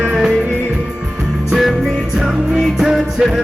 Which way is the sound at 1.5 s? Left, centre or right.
Centre.